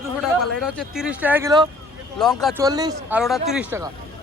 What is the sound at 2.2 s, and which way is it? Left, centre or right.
Speech, centre.